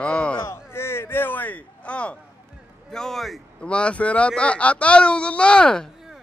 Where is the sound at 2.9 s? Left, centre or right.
Centre.